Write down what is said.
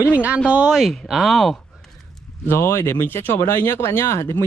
Mình ăn thôi. Rồi để mình sẽ cho vào đây nhá các bạn nhá. Để mình.